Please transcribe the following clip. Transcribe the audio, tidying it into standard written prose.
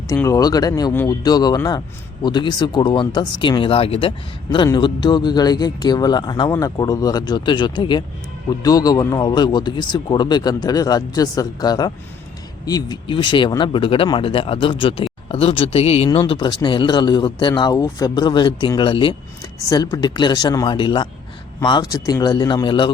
ತಿಂಗಳೊಳಗಡೆ ನೀವು ಉದ್ಯೋಗವನ್ನು ಒದಗಿಸಿಕೊಡುವಂಥ ಸ್ಕೀಮ್ ಇದಾಗಿದೆ. ಅಂದರೆ ನಿರುದ್ಯೋಗಿಗಳಿಗೆ ಕೇವಲ ಹಣವನ್ನು ಕೊಡೋದರ ಜೊತೆ ಜೊತೆಗೆ ಉದ್ಯೋಗವನ್ನು ಅವ್ರಿಗೆ ಒದಗಿಸಿ ಕೊಡಬೇಕಂತೇಳಿ ರಾಜ್ಯ ಸರ್ಕಾರ ಈ ವಿಷಯವನ್ನು ಬಿಡುಗಡೆ ಮಾಡಿದೆ. ಅದ್ರ ಜೊತೆಗೆ ಇನ್ನೊಂದು ಪ್ರಶ್ನೆ ಎಲ್ಲರಲ್ಲೂ ಇರುತ್ತೆ. ನಾವು ಫೆಬ್ರವರಿ ತಿಂಗಳಲ್ಲಿ ಸೆಲ್ಫ್ ಡಿಕ್ಲರೇಷನ್ ಮಾಡಿಲ್ಲ. ಮಾರ್ಚ್ ತಿಂಗಳಲ್ಲಿ ನಮ್ಮೆಲ್ಲರಿಗೂ.